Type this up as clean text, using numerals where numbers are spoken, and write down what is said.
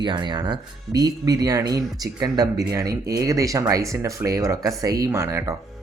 ബിരിയാണിയാണ്. ബീഫ് ബിരിയാണിയും ചിക്കൻ ദം ബിരിയാണിയും ഏകദേശം റൈസിന്റെ ഫ്ലേവറൊക്കെ സെയിം ആണ് കേട്ടോ.